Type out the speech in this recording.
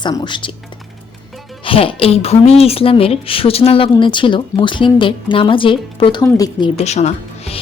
মসজিদ। হ্যাঁ, এই ভূমি ইসলামের সূচনা লগ্নে ছিল মুসলিমদের নামাজের প্রথম দিক নির্দেশনা।